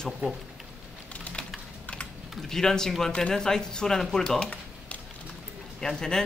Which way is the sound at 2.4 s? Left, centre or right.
Centre.